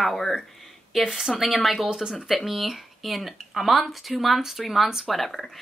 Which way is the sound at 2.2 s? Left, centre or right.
Centre.